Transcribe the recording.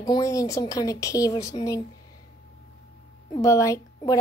Going in some kind of cave or something. But like,